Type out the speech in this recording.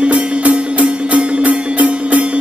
(no speech)